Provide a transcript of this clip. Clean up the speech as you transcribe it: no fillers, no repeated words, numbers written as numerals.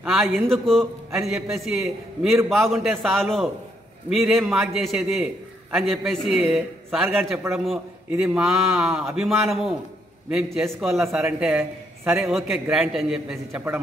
ఎందుకు అని చెప్పేసి, మీరు బాగుంటే చాలు, మీరేం మాకు చేసేది అని చెప్పేసి సార్ గారు చెప్పడము, ఇది మా అభిమానము, మేము చేసుకోవాలా సార్ అంటే సరే ఓకే గ్రాంట్ అని చెప్పేసి చెప్పడం.